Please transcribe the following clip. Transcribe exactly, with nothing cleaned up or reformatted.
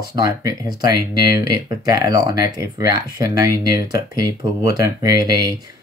Night because they knew it would get a lot of negative reaction. They knew that people wouldn't really